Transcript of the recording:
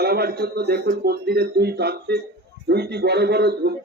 জ্বালাবার জন্য দেখুন মন্দিরের দুই প্রান্তে দুইটি বড় বড় ধূপ।